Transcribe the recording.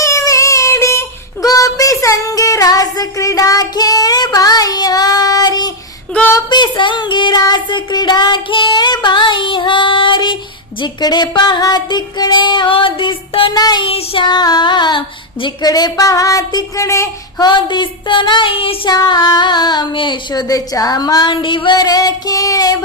वेडी, गोपी संग रास क्रीडा खेळ बाई हरी, गोपी संग रास क्रीडा खेळ बाई हरी. जिकडे पहा तिकडे हो दिसतो नाही श्याम, जिकडे पहा तिकडे हो दिसतो नाही श्याम, यशोदेच्या मांडीवर खेळ.